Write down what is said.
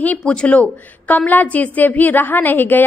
ही पूछ लो। कमला जी से भी रहा नहीं गया।